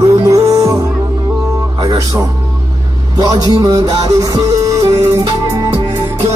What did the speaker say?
Bruno. Aí, garçom. Pode mandar descer.